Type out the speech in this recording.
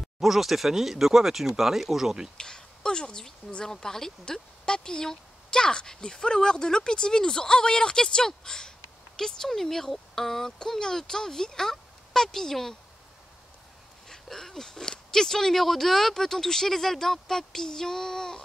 Bonjour Stéphanie, de quoi vas-tu nous parler aujourd'hui? Aujourd'hui, nous allons parler de papillons, car les followers de l'OPTV nous ont envoyé leurs questions. Question numéro 1, combien de temps vit un papillon? Question numéro 2, peut-on toucher les ailes d'un papillon?